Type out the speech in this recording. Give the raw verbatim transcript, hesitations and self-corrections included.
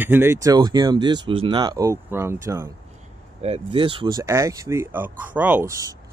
And they told him this was not Okrung Tongue, that this was actually a cross.